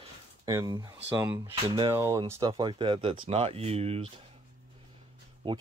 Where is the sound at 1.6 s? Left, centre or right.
Centre.